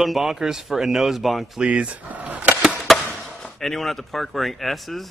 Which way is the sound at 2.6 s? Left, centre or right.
Centre.